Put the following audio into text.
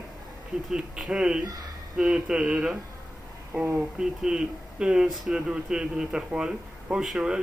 پیتی K دێتە ئێرە و پیتی S لە دوو T دێتە خوارێ. بەو شێوەیە.